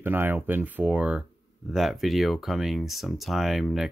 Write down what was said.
Keep an eye open for that video coming sometime next.